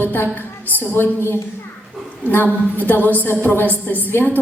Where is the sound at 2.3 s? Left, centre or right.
Left.